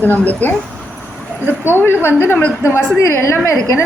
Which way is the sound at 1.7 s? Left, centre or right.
Left.